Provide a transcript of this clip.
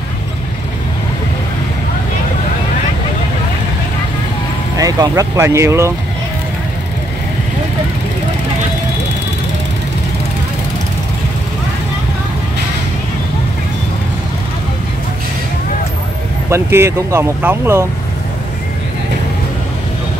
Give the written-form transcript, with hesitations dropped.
Đây còn rất là nhiều luôn. Bên kia cũng còn một đống luôn.